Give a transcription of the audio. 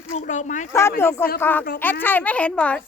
ปลูกดอกไม้ ตอนอยู่กกอกแอดชัยไม่เห็นบอก